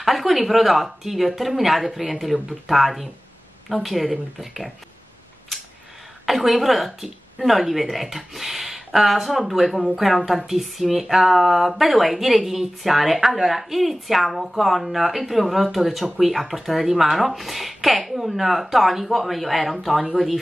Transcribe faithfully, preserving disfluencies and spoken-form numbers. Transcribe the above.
Alcuni prodotti li ho terminati e praticamente li ho buttati, non chiedetemi il perché. Alcuni prodotti non li vedrete. Uh, sono due comunque, non tantissimi. Uh, by the way, direi di iniziare. Allora, iniziamo con il primo prodotto che ho qui a portata di mano, che è un tonico, o meglio era un tonico di.